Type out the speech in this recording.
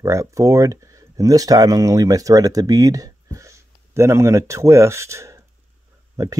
Wrap forward, and this time I'm going to leave my thread at the bead. Then I'm going to twist my